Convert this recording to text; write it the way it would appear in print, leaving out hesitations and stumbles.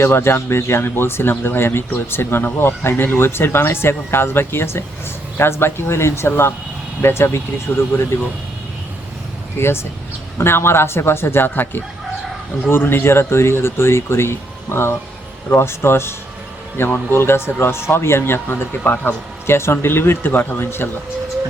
বা জানবে যে আমি বলছিলাম যে ভাই আমি একটা ওয়েবসাইট বানাবো। ফাইনালি ওয়েবসাইট বানাইছি, এখন কাজ বাকি আছে। কাজ বাকি হইলে ইনশাল্লাহ বেচা বিক্রি শুরু করে দিব, ঠিক আছে। মানে আমার আশেপাশে যা থাকে, গুড় নিজেরা তৈরি করি, রস টস যেমন গোল গাছের রস, সবই আমি আপনাদেরকে পাঠাবো, ক্যাশ অন ডেলিভারিতে পাঠাবো ইনশাল্লাহ।